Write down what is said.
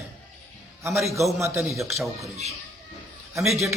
અમારી ગૌ માતાની રક્ષાઓ કરી છે. અમે જેટલા